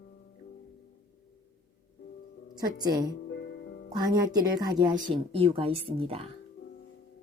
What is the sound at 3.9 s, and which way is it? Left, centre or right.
Speech, centre.